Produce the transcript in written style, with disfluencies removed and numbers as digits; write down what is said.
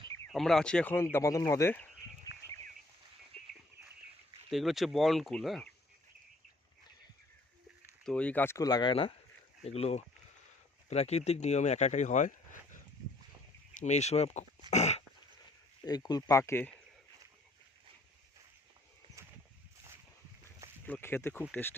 আমরা আছি এখন দামোদর নদে। তো এগুলো হচ্ছে বনকুল। হ্যাঁ, তো এই গাছ কেউ লাগায় না, এগুলো প্রাকৃতিক নিয়মে একা একাই হয়। এই সময় এই কুল পাকে, এগুলো খেতে খুব টেস্টি।